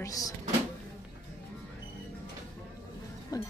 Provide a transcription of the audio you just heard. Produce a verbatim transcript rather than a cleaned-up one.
Look.